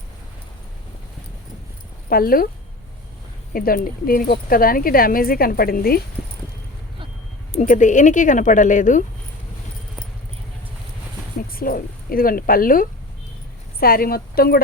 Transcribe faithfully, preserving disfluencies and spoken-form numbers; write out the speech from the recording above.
పళ్ళు ఇదండి. దీనికి ఒక్కదానికి డ్యామేజీ కనపడింది, ఇంకా దేనికి కనపడలేదు. మిక్స్లో ఇదిగోండి పళ్ళు. శారీ మొత్తం కూడా.